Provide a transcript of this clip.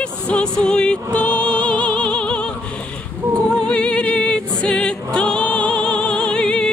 Soittaa kuin itse.